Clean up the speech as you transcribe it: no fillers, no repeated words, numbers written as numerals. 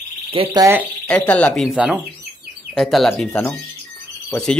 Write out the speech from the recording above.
Que esta es la pinza, ¿no? Esta es la pinza, ¿no? Pues si yo